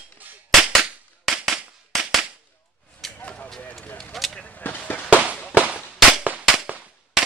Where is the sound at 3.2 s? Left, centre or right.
Left.